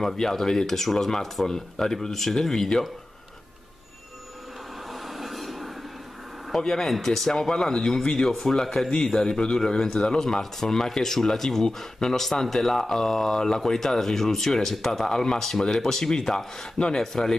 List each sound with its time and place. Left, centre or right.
0.0 s speech: centre
4.9 s train: centre
6.6 s speech: centre
8.3 s speech: centre